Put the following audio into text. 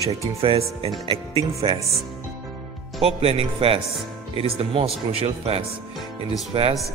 Checking phase and acting phase. For planning phase, it is the most crucial phase. In this phase,